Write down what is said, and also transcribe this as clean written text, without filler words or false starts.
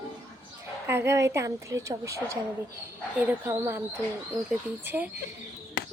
কাকার বাড়িতে আম তুলেছে অবশ্যই জানাবে। এরকম আম তুলে দিয়েছে।